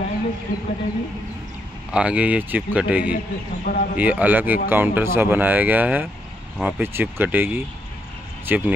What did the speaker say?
आगे ये चिप कटेगी। ये अलग एक काउंटर सा बनाया गया है, वहाँ पे चिप कटेगी। चिप।